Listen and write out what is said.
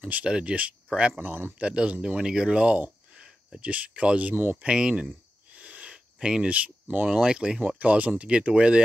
Instead of just crapping on them. That doesn't do any good at all. It just causes more pain, and pain is more than likely what caused them to get to where they